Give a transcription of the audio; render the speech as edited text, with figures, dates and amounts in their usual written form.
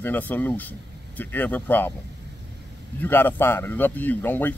And a solution to every problem. You got to find it. It's up to you. Don't wait.